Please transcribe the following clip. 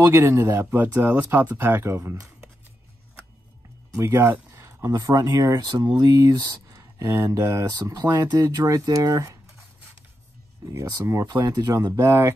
We'll get into that, but let's pop the pack open. We got on the front here some leaves and some plantage right there. You got some more plantage on the back.